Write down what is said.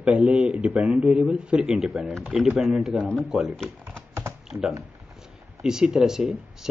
पहले dependent variable, फिर independent. Independent का नाम है क्वालिटी, डन। इसी तरह से।